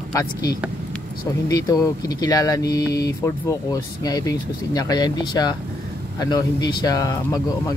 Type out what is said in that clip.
Passkey. So hindi ito kinikilala ni Ford Focus nga ito yung susi niya, kaya hindi siya mag